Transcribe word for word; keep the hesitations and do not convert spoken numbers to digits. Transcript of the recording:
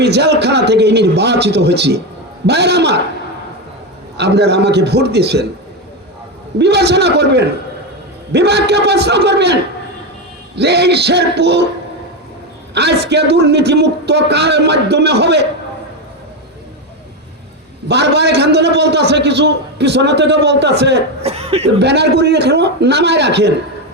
জেলখানা থেকে নির্বাচিত হয়েছি। ভাইয়ের আমার, আপনারা আমাকে ভোট দিয়েছেন, বিবেচনা করবেন, বিভাগকে প্রশ্ন করবেন যে এই শেরপুর আজকে দুর্নীতিমুক্ত কার মাধ্যমে হবে? বারবার এখান থেকে বলতাছে, কিছু পিছনে থেকে বলতাছে ব্যানার করে রেখে নামায় রাখেন।